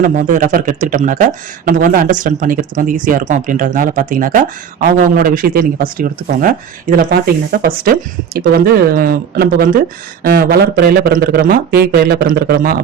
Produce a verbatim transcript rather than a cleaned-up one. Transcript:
நம்ம வந்து ரெஃபருக்கு எடுத்துக்கிட்டோம்னாக்கா நமக்கு வந்து அண்டர்ஸ்டாண்ட் பண்ணிக்கிறதுக்கு வந்து ஈஸியாக இருக்கும். அப்படின்றதுனால பார்த்தீங்கன்னாக்கா அவங்க அவங்களோட விஷயத்தையும் நீங்கள் ஃபஸ்ட்டு எடுத்துக்கோங்க. இதில் பார்த்தீங்கன்னாக்கா ஃபஸ்ட்டு இப்போ வந்து நம்ம வந்து வளர்ப்பிறையில் பிறந்திருக்கிறோமா, தேய்பிறையில் பிறந்திருக்கிறோமா?